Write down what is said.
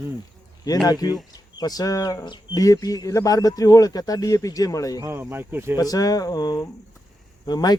એ નાખ્યું. પછી ડીએપી, એટલે 12 32 16 કહેતા ડીએપી જે મળે એ. હા, માઇક્રોસેલ. પછી.